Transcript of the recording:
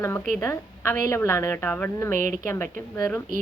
നമുക്കിത് അവൈലബിൾ ആണ് കേട്ടോ. അവിടെ നിന്ന് മേടിക്കാൻ പറ്റും. വെറും